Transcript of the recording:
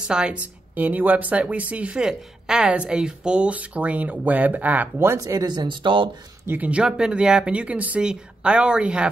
Sites, any website we see fit, as a full screen web app. Once it is installed, you can jump into the app and you can see I already have